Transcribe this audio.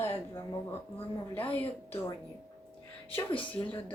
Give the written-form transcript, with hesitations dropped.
Ледве вимовляє доні, що весілля.